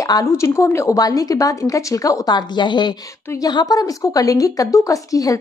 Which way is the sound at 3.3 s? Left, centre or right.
Left.